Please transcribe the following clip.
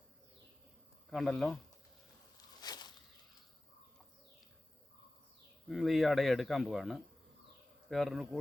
കണ്ടല്ലോ, നമ്മൾ ഈ അട എടുക്കാൻ പോവാണ്. വേറൊരു.